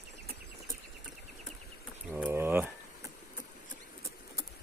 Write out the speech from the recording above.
Oh.